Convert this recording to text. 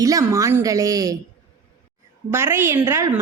இளமான்களே. வரை என்றால்.